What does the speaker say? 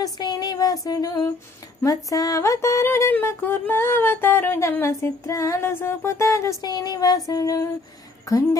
శ్రీనివాసుడు. మత్స్యావతారుడమ్మ కూర్మావతారుడమ్మ చిత్రాలు చూపుతాడు శ్రీనివాసుడు. కొండ.